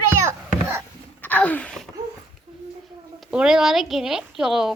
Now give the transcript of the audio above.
Oralara girmek yok.